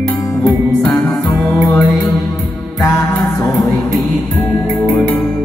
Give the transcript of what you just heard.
Vùng xa xôi đã rồi đi buồn.